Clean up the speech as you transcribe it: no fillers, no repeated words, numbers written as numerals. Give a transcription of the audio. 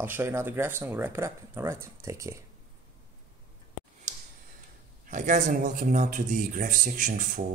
I'll show you now the graphs and we'll wrap it up. All right, take care. Hi guys, and welcome now to the graph section for